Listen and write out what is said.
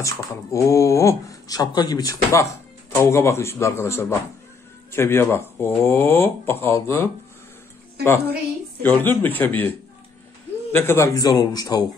Aç bakalım. Oo, şapka gibi çıktı bak. Tavuğa bakın şimdi arkadaşlar bak. Kemiğe bak. Hop bak aldım. Bak. Gördün mü kemiği? Ne kadar güzel olmuş tavuk.